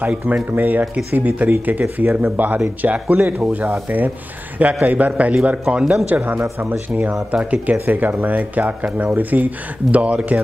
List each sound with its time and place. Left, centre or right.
0.0 s speech: right
4.8 s speech: right
6.4 s speech: right
7.2 s speech: right